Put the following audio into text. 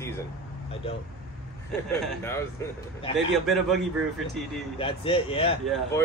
Season. I don't. Maybe a bit of Boogie Brew for TD. That's it, yeah. Yeah.